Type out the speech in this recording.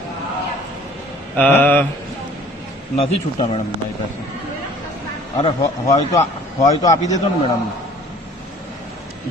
નથી છૂટા મેડમ મારી પાસે. અરે, હોય તો આપી દેતો ને મેડમ.